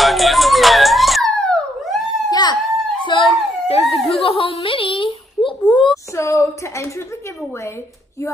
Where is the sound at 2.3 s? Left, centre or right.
Left.